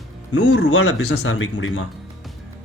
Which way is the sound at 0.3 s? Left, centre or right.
Left.